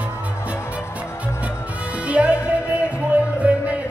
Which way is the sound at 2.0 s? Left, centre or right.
Right.